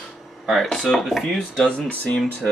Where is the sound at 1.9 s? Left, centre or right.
Left.